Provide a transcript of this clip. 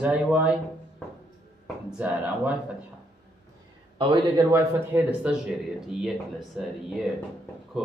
Y جاران y فەتحە. ئەوەی لەگەر y فەتحەیە دەستە ژێرێتی یەک لەسەر یەک کۆ.